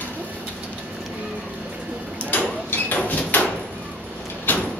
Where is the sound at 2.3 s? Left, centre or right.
Left.